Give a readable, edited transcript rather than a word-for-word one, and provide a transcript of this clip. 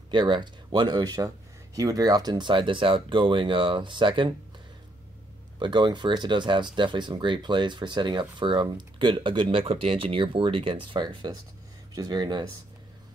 Get wrecked. 1 Osha. He would very often side this out going second. But going first, it does have definitely some great plays for setting up for a good Mechquipped Engineer board against Fire Fist, which is very nice.